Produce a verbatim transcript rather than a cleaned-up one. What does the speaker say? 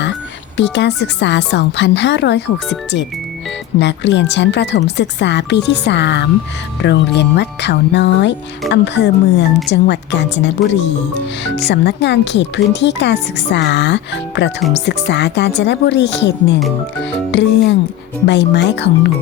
ปีการศึกษา สองพันห้าร้อยหกสิบเจ็ด นักเรียนชั้นประถมศึกษาปีที่ สาม โรงเรียนวัดเขาน้อย อำเภอเมือง จังหวัดกาญจนบุรี สำนักงานเขตพื้นที่การศึกษา ประถมศึกษากาญจนบุรีเขตหนึ่ง เรื่องใบไม้ของหนู